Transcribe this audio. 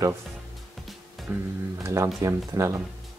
Helanthium tenellum.